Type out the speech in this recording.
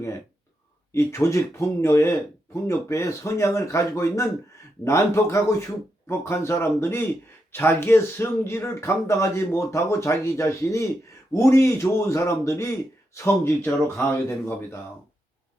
이 조직폭력배의 성향을 가지고 있는 난폭하고 흉폭한 사람들이 자기의 성질을 감당하지 못하고 자기 자신이 운이 좋은 사람들이 성직자로 강하게 되는 겁니다.